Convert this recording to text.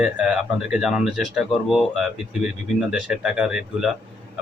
আপনাদেরকে জানানোর চেষ্টা করব পৃথিবীর বিভিন্ন দেশের টাকার রেটগুলা।